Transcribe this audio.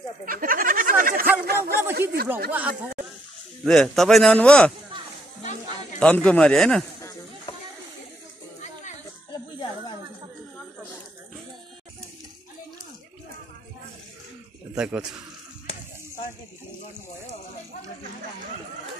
ले तपाईँ आउनुभयो धनकुमारी हैन? यताको छ।